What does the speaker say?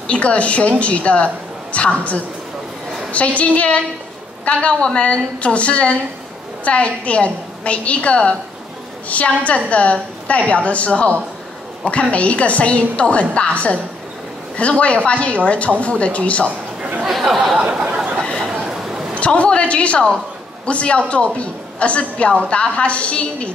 一个选举的场子。所以今天刚刚我们主持人在点每一个乡镇的代表的时候，我看每一个声音都很大声，可是我也发现有人重复的举手，重复的举手不是要作弊，而是表达他心里。